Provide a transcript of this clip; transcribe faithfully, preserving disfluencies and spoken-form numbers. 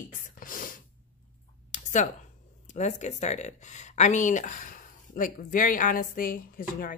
So let's get started. I mean, like very honestly, because you know I